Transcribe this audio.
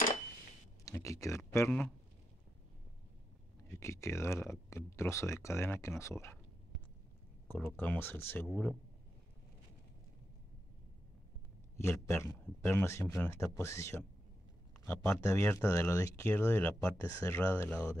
Aquí quedó el perno. Y aquí quedó el trozo de cadena que nos sobra. Colocamos el seguro y el perno. El perno siempre en esta posición. La parte abierta del lado izquierdo y la parte cerrada del lado derecho.